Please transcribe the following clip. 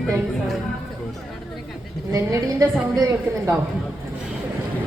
നെന്നടീന്റെ sound കേൾക്കുന്നുണ്ടോ?